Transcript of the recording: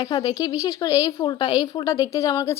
দেখা দেখি। বিশেষ করে এই ফুলটা দেখতে যে আমার কাছে।